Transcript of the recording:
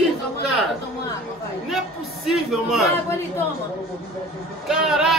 Cara. Toma água, vai. Não é possível, mano. Água ali, toma. Caraca.